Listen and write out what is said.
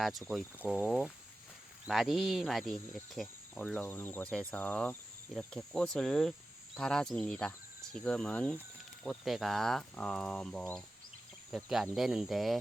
달아주고 있고 마디마디 이렇게 올라오는 곳에서 이렇게 꽃을 달아줍니다. 지금은 꽃대가 뭐 몇 개 안 되는데.